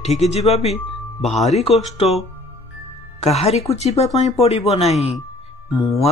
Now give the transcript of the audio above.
ସେଠିକି ଯିବା ବି ଭାରି କଷ୍ଟ। କାହାରିକୁ ଯିବା ପାଇଁ ପଡ଼ିବ ନାହିଁ। ମୁଁ।